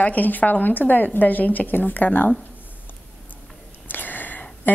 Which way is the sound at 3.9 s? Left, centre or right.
Left.